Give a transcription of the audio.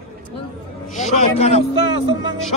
Shoy.